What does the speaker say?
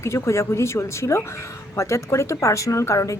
কিছু খোঁজাখুঁজি চলছিল। হঠাৎ করে একটু পার্সোনাল কারণের।